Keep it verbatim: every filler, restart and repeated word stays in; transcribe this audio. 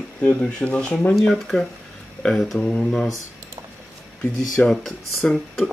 Следующая наша монетка. Это у нас пятьдесят цент.